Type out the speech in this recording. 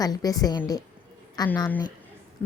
కలిపేసేయండి అన్నాన్ని.